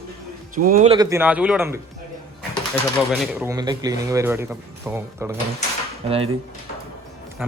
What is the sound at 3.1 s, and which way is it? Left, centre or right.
Speech, centre.